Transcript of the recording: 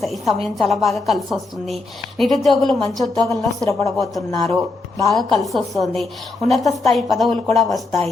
ఈ సమయం చాలా బాగా కలిసి వస్తుంది. నిరుద్యోగులు మంచి ఉద్యోగంలో స్థిరపడబోతున్నారు. బాగా కలిసి వస్తుంది. ఉన్నత స్థాయి పదవులు కూడా వస్తాయి.